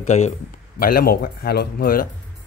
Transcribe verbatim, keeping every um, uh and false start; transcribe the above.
Kỳ bảy lẻ một, hai lỗ thông hơi đó.